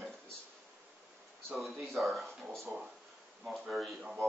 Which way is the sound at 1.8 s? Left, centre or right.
Centre.